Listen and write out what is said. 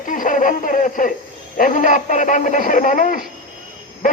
কি ষড়যন্ত্র রয়েছে, এগুলো আপনারা বাংলাদেশের মানুষ।